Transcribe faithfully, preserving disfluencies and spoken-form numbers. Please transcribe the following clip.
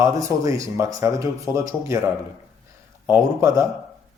Sade soda için bak, sade soda çok yararlı. Avrupa'da.